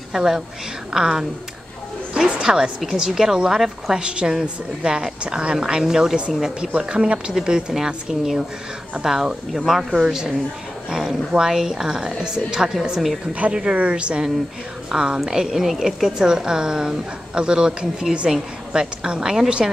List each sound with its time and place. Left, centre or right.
0.1 s a woman's voice: centre